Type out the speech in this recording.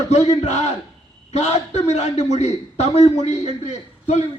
சொல்கின்றார், காட்டு மிராண்டி மொழி தமிழ் மொழி என்று சொல்லி.